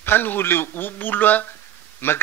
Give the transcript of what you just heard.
Pani hule ubulwa.